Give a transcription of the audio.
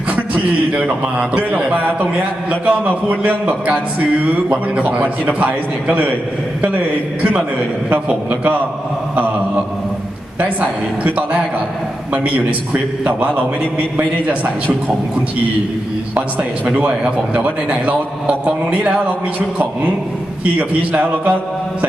คุณธี เดินออกมาตรง เดินออกมาตรงเนี้ยแล้วก็มาพูดเรื่องแบบการซื้อหุ้นของ One Enterprise เนี่ยก็เลยขึ้นมาเลยครับผมแล้วก็ได้ใส่คือตอนแรกอ่ะมันมีอยู่ในสคริปต์แต่ว่าเราไม่ได้จะใส่ชุดของคุณธี on stage มาด้วยครับผมแต่ว่าไหนๆเราออกกองตรงนี้แล้วเรามีชุดของธีกับพีชแล้วเราก็ใส่